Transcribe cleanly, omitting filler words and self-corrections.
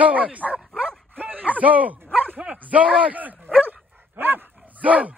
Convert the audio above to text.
Zowax. Zo. Zowax. Zo.